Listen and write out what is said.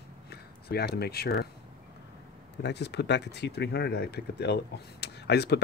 So we have to make sure. Did I just put back the T300? Did I pick up the L? I just put